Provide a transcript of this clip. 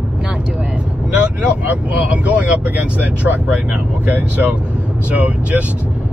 Not do it. No, I'm going up against that truck right now, okay? So just.